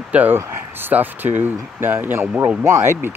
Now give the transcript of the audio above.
Crypto stuff to, you know, worldwide.